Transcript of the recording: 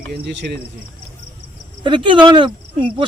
গেঞ্জি ছেড়ে দিয়েছি। এটা কি ধরনের?